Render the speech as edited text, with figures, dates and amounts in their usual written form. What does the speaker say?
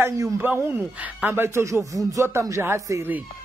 Nyumba hunu, amba itsodjo vundzwa ta mdja hasere.